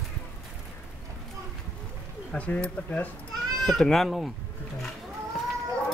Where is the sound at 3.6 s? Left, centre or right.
Centre.